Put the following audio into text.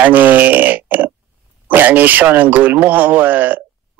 يعني شلون نقول، مو هو.